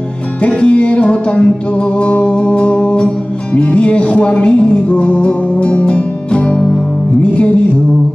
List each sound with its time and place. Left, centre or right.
0.4 s music: left